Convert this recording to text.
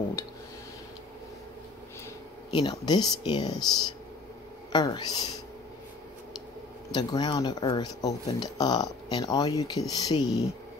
You know, this is earth. The ground of earth opened up, and all you could see.